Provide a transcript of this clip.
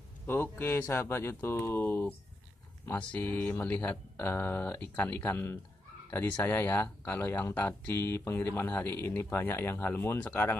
Oke sahabat YouTube, masih melihat ikan-ikan dari saya ya. Kalau yang tadi pengiriman hari ini banyak yang halmun, sekarang